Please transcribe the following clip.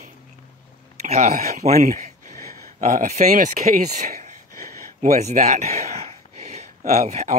One famous case was that of